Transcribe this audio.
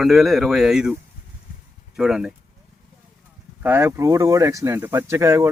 2025. చూడండి, కాయ ఫ్రూట్ కూడా ఎక్సలెంట్, పచ్చకాయ కూడా.